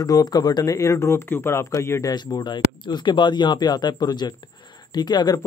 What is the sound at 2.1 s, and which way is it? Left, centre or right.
Speech, left.